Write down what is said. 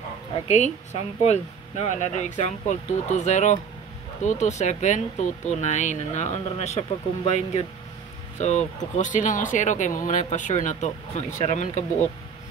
Okay, sample. No, another example, 2 to 0, 2 to 7, 2 to 9. Naon ra na siya pag-combine gyud. So, focus lang ang 0 kay mo man pa sure na to. No, isa ra man ka buok.